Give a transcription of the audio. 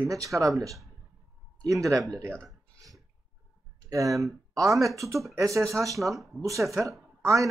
Çıkarabilir. İndirebilir ya da. Ahmet tutup SSH'la bu sefer aynı.